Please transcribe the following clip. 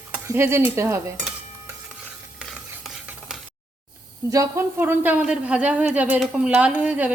ভেজে নিতে হবে। যখন ফোড়নটা আমাদের ভাজা হয়ে যাবে, এরকম লাল হয়ে যাবে,